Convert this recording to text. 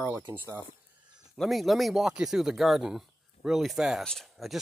Garlic and stuff. Let me walk you through the garden really fast.